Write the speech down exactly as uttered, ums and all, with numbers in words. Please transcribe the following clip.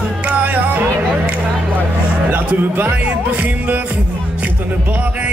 Bij jou. Laten we bij het begin beginnen. Stond aan de bar en